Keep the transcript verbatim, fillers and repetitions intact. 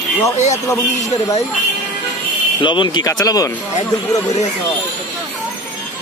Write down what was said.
এই এত লবণ জিনিস করে ভাই। লবণ কি কাঁচা লবণ? একদম পুরো ভরে গেছে।